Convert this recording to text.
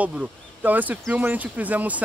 Então esse filme a gente fizemos.